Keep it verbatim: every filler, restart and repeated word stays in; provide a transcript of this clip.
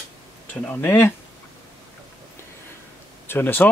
Turn it on there. Turn this on.